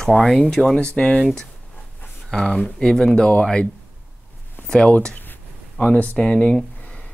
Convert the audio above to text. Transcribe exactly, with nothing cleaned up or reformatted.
Trying to understand, um, even though I failed understanding.